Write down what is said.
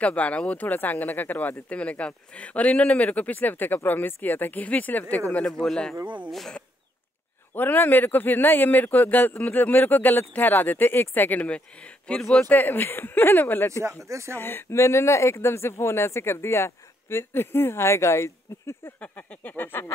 कब आना, वो थोड़ा सा आंगन का करवा देते, मैंने कहा। और इन्होंने मेरे को पिछले हफ्ते का प्रॉमिस किया था कि पिछले हफ्ते को मैंने बोला है, और ना मेरे को फिर ना ये मेरे को मतलब मेरे को गलत ठहरा देते एक सेकंड में, फिर बोलते मैंने बोला ठीक, मैंने ना एकदम से फोन ऐसे कर दिया, फिर हाय गाइस।